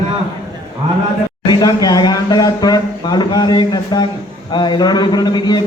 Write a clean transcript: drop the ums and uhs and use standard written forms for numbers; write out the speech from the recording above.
ආරාධන ඉඳන් කෑ ගහන්න ගත්තොත් මාළුකාරයෙක් නැත්තම් එළවලු විකුණන මිනිහෙක්.